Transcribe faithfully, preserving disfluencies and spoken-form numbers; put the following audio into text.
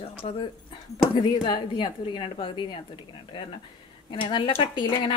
അപ്പോൾ അത് പകുതി ഇതിനകത്ത് ഇരിക്കുന്നുണ്ട്, പകുതി ഇതിനകത്ത് ഇരിക്കുന്നുണ്ട്. കാരണം ഇങ്ങനെ നല്ല കട്ടിയിൽ ഇങ്ങനെ.